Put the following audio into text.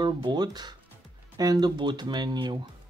Boot and the boot menu.